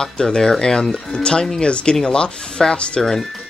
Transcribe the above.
Doctor there, and the timing is getting a lot faster and